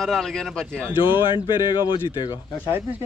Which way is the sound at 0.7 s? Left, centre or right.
Right.